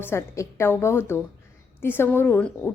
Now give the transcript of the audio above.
पावसात एकटा उभा होतो. ती समोरून.